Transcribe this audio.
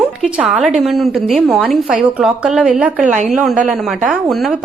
చాలా డిమాండ్ ఉంటుంది. Morning 5 o'clock కల్లా వెళ్ళి అక్కడ లైన్ లో ఉండాలన్నమాట. ఉన్నవి.